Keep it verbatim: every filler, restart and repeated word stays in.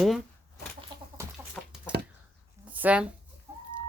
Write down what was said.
Це.